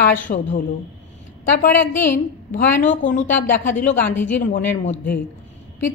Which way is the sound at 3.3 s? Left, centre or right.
Centre.